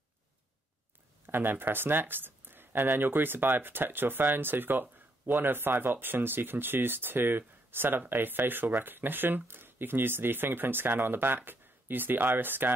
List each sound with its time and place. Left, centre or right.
1.2 s speech: right